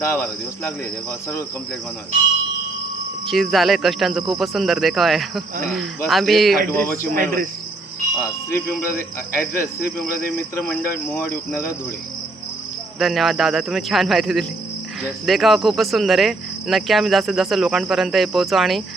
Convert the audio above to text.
10-12 दिवस लागले देखावा सर्व कंप्लीट बनवायला. चीज झालंय कष्टांचं, खूपच सुंदर देखावा आहे. बस, एक खाटूबाबाची मेहरबानी. हा, श्री पिंपळादेवी ॲड्रेस, श्री पिंपळादेवी मित्र मंडळ, मोहाडी उपनगर, धुळे. धन्यवाद दादा, तुम्ही छान माहिती दिली. जय श्री देखावा खूपच सुंदर आहे. नक्की आम्ही जास्तीत जास्त लोकांपर्यंत हे पोहोचू आणि.